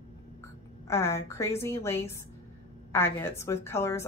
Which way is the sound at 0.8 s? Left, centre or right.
Centre.